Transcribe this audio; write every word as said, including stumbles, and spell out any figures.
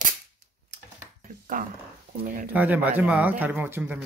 할까 고민을 좀 자, 이제 해봐야 되는데. 마지막 다리만 붙이면 됩니다.